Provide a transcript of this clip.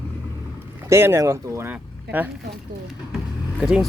เตะกันยังวะ สองตัวนะ ฮะ กระทิงสองตัว กระทิง